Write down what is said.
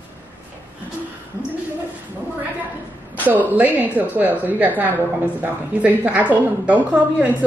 I'm gonna do it. Don't worry, I got it. So late ain't till 12, so you got time to work on Mr. Duncan. He said I told him don't come here until.